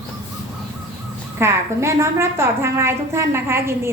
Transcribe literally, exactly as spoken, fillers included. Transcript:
ค่ะ คุณแม่น้อมรับตอบทางไลน์ทุกท่านนะคะ ยินดี